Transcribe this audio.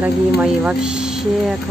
Дорогие мои, вообще.